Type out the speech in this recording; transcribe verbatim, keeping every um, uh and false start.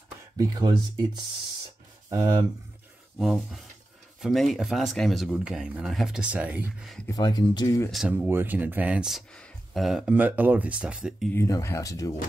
because it's, um, well, for me, a fast game is a good game. And I have to say, if I can do some work in advance, uh, a lot of this stuff that you know how to do.